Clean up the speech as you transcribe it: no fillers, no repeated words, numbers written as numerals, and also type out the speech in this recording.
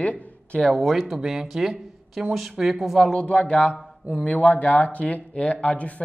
Que é 8 bem aqui, que multiplica o valor do H. O meu H aqui é a diferença.